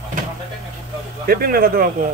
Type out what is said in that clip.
몇백 메가 들어가고.